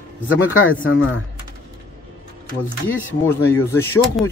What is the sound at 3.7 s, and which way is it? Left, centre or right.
Speech, centre.